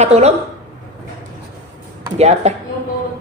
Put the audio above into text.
Nakatulog? Hindi ata.